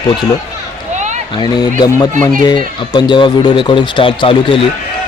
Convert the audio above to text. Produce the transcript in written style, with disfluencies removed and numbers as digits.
पोचलो. आणि गंमत म्हणजे आपण जेव्हा video recording start चालू केली.